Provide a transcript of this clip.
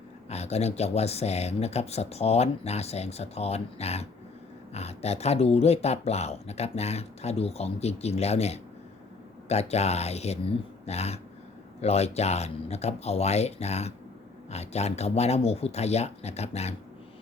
ก็เนื่องจากว่าแสงนะครับสะท้อนนะแสงสะท้อนนะ แต่ถ้าดูด้วยตาเปล่านะครับนะถ้าดูของจริงๆแล้วเนี่ย ก็จะเห็นนะ รอยจานนะครับเอาไว้นะ จานคำว่านะโมพุทธายะนะครับนะ